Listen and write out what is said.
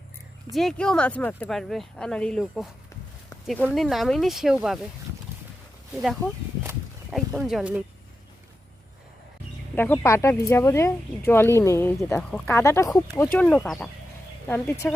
যে কেউ মাছ মারতে পারবে, আনাড়ি লোকও, যে কোনোদিন নামেনি সেও পাবে। এই দেখো একদম জল নেই। দেখো পাটা ভিজাবো যে জলই নেই। এই যে দেখো কাদাটা খুব প্রচণ্ড কাদা, নামতে ইচ্ছা।